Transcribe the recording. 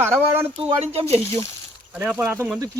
મારા વાળાને તું વાળીને કેમ બેસી ગયો? અરે પણ આ તો મને તો.